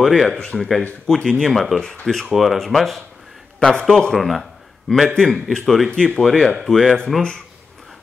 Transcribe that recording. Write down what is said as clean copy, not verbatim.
Πορεία του συνδικαλιστικού κινήματος της χώρας μας, ταυτόχρονα με την ιστορική πορεία του έθνους.